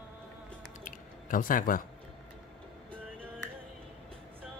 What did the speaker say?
Cắm sạc vào.